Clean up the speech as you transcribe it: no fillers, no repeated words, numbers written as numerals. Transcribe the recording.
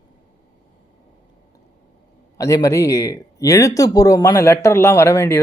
அதே மாதிரி எழுத்துப்பூர்வமான லெட்டர்லாம் வர வேண்டிய.